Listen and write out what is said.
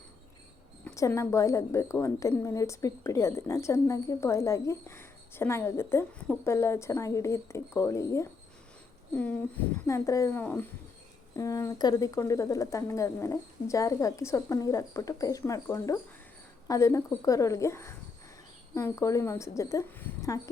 ಚೆನ್ನಾಗಿ ಬಾಯ್ಲ್ ಆಗಬೇಕು. ಒಂದು 10 ಮಿನಿಟ್ಸ್ ಬಿಟ್ಬಿಡಿ ಅದನ್ನು. ಚೆನ್ನಾಗಿ ಬಾಯ್ಲಾಗಿ ಚೆನ್ನಾಗಾಗುತ್ತೆ. ಉಪ್ಪೆಲ್ಲ ಚೆನ್ನಾಗಿ ಹಿಡಿಯುತ್ತೆ ಕೋಳಿಗೆ. ನಂತರ ಕರ್ದಿಕೊಂಡಿರೋದೆಲ್ಲ ತಣ್ಣಗಾದ್ಮೇಲೆ ಜಾರಿಗೆ ಹಾಕಿ ಸ್ವಲ್ಪ ನೀರು ಹಾಕ್ಬಿಟ್ಟು ಪೇಸ್ಟ್ ಮಾಡಿಕೊಂಡು ಅದನ್ನು ಕುಕ್ಕರೊಳಗೆ ಕೋಳಿ ಮಾಂಸದ ಜೊತೆ ಹಾಕಿ.